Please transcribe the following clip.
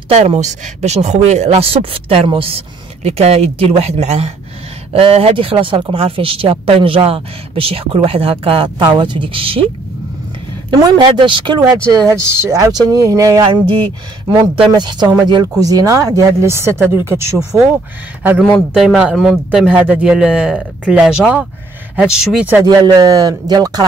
الترموس باش نخوي la soupe في الترموس اللي كيدي الواحد معاه. هذه خلاص راكم عارفين شتيها بينجا باش يحكوا الواحد هكا الطاوات وديك الشيء. المهم هذا الشكل. وهذا عاوتاني هنايا عندي منظمات حتى هما ديال الكوزينة. عندي هاد les sets هادو اللي كتشوفوا، هاد المنظم هذا ديال الثلاجة، هاد الشويته ديال القرع.